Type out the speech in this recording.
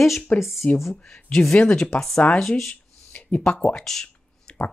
Expressivo de venda de passagens e pacotes.